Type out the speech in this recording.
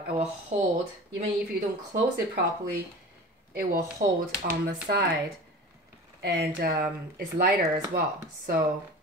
It will hold, even if you don't close it properly, it will hold on the side, and it's lighter as well. So.